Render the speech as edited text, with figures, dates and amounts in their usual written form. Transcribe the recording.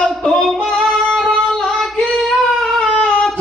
তোমার লাগিয়া।